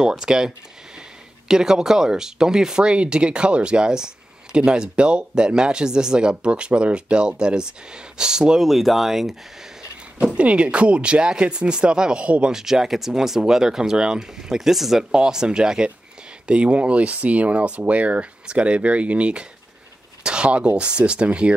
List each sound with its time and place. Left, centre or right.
0.0 s speech: centre
1.5 s speech: centre
8.5 s speech: centre
10.3 s speech: right
12.5 s speech: centre